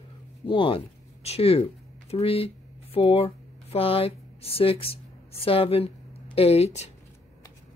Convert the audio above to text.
1, 2, 3, 4, 5, 6, 7, 8.